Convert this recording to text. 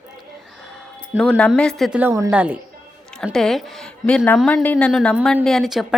నువ్వు నమ్మే స్థితిలో ఉండాలి. అంటే మీరు నమ్మండి, నన్ను నమ్మండి అని చెప్ప.